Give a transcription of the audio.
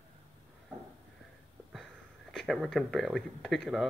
Camera can barely pick it up.